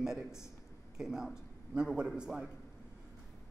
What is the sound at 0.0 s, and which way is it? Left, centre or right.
A man's voice, centre.